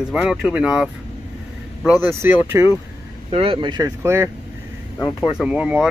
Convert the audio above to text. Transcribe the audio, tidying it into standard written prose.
This vinyl tubing off. Blow the CO2 through it, make sure it's clear. I'm gonna pour some warm water.